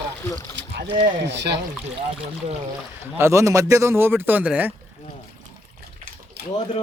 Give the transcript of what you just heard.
ಅದೇ ಅದೊಂದು. ಅದೊಂದು ಮಧ್ಯದೊಂದು ಹೋಗ್ಬಿಡ್ತು ಅಂದರೆ. ಹೋದ್ರು.